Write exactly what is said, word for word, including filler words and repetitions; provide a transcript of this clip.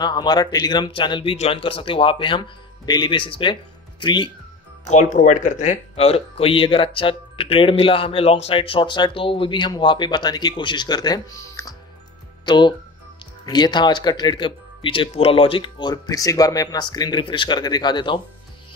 हमारा Telegram channel भी join कर सकते हो, वहाँ पे हम डेली बेसिस पे free call provide करते हैं और कोई अगर अच्छा ट्रेड मिला हमें long side short side तो वो भी हम वहाँ पे बताने की कोशिश करते हैं। तो ये था आज का ट्रेड के पीछे पूरा लॉजिक। और फिर से एक बार मैं अपना स्क्रीन रिफ्रेश करके दिखा देता हूँ।